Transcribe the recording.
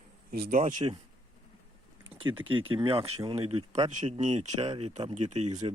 З дачі. Ті такі, які м'якші, вони йдуть перші дні, чері, там діти їх.